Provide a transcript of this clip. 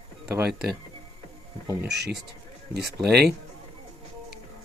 Давайте, не помню, 6. Дисплей.